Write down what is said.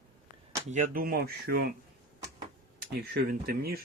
Я думав, що якщо він темніший,